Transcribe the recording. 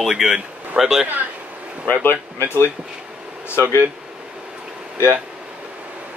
Really good. Right, Blair? Right, Blair? Mentally? So good? Yeah.